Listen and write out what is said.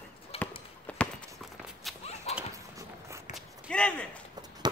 Get in there!